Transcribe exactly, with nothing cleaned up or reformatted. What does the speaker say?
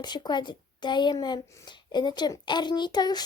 Przykład dajemy, znaczy Ernie to już.